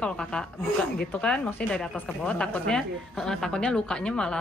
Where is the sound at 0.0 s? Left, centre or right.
Centre.